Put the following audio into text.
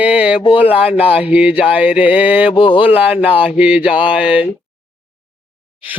ভোলা নাহি যায় রে, ভোলা নাহি যায়।